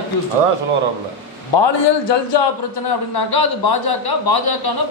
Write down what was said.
அதான் சொல்ல வராப்புல. பாலியல் ஜல்ஜா பிரச்சனை அப்படின்னாக்கா அது பாஜக, பாஜகனா.